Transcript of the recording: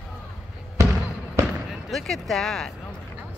Look at that.